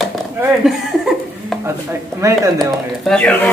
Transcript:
मैं तंदे होंगे।